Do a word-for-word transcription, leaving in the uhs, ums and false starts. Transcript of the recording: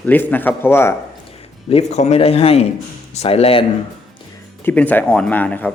ลิฟต์นะครับ เพราะว่า ลิฟต์เขาไม่ได้ให้สายแลน ที่เป็นสายอ่อนมานะครับ